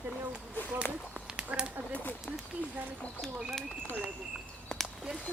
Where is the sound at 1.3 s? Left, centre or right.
Centre.